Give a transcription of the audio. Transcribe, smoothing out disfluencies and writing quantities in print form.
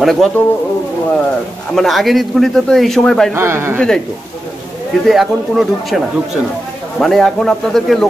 মানে গত মানে আগের ঈদগুলিতে তো এই সময় বাইরে ঢুকে যাইতো, কিন্তু এখন কোনো ঢুকছে না। ঢুকছে না। মানে এখন আপনাদেরকে।